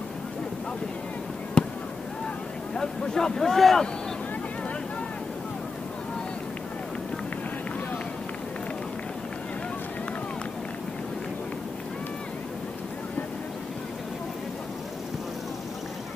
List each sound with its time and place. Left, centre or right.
1.6 s fireworks: centre
2.7 s speech: centre